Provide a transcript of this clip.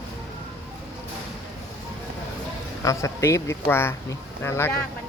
เอาสตีฟดีกว่า นี่ น่ารัก ยากมัน